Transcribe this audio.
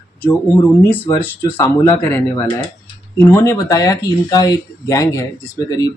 जो उम्र 19 वर्ष, जो सामोला का रहने वाला है, इन्होंने बताया कि इनका एक गैंग है जिसमें करीब